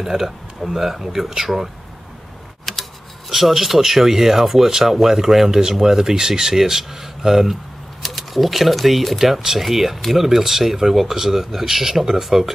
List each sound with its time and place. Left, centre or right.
0.0 s speech: centre
2.6 s tick-tock: centre
3.3 s speech: centre; by 6.5 s right
6.5 s speech: centre
8.0 s speech: centre